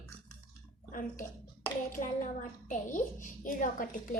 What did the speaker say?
అంతే, ప్లేట్లలో పట్టాయి. ఇది ఒకటి ప్లేట్.